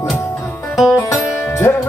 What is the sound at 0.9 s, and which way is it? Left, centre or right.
Music, left.